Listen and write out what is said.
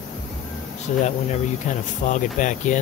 so that whenever you kind of fog it back in,